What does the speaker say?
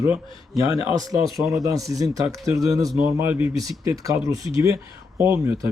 Yani asla sonradan sizin taktırdığınız normal bir bisiklet kadrosu gibi olmuyor tabii.